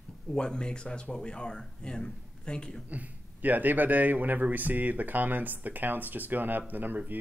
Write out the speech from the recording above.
what makes us what we are. And thank you. Yeah, day by day, whenever we see the comments, the counts just going up, the number of